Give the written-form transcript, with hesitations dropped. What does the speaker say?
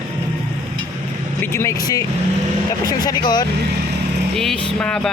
Medyo maiksi. Tapos yung sa likod is mahaba.